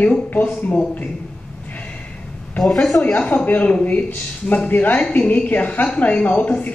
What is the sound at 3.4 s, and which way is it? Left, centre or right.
Speech, left.